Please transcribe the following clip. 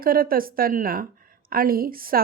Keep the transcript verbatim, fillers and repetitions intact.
करत असताना आणि.